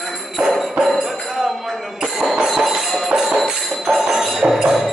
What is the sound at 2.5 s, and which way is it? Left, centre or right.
Music, centre.